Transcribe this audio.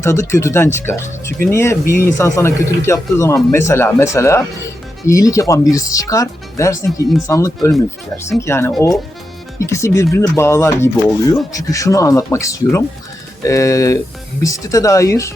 Tadı kötüden çıkar. Çünkü niye? Bir insan sana kötülük yaptığı zaman mesela iyilik yapan birisi çıkar, dersin ki insanlık ölmemiş dersin ki, yani o ikisi birbirini bağlar gibi oluyor. Çünkü şunu anlatmak istiyorum. Bisiklete dair.